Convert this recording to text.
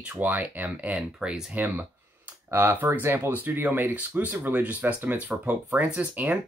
HYMN, praise him. For example, the studio made exclusive religious vestments for Pope Francis and